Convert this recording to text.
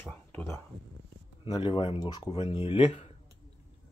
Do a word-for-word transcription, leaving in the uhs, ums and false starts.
Туда. Наливаем ложку ванили.